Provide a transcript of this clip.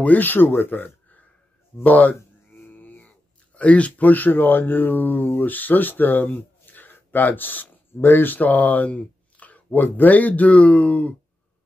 Issue with it. But he's pushing on you a system that's based on what they do.